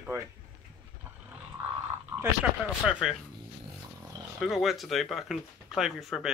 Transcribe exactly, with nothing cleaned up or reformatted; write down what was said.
Boy. Okay, drop it, I'll throw it for you. We've got work to do, but I can play with you for a bit.